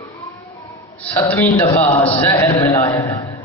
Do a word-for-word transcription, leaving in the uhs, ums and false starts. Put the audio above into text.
सतवीं दफा जहर मिलाया।